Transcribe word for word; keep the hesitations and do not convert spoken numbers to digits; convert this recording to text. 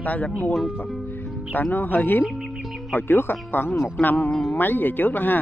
Ta vẫn mua luôn có, tại nó hơi hiếm. Hồi trước á, khoảng một năm mấy về trước đó ha.